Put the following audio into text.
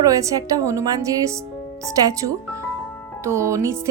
রয়েছে একটা হনুমানজির স্ট্যাচু। তো নিচ।